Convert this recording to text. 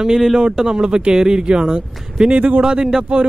ഫാമിലിയിലോട്ട് നമ്മളിപ്പോൾ കയറിയിരിക്കുകയാണ്. പിന്നെ ഇത് കൂടാതെ ഇതിന്റെ ഒപ്പം ഒരു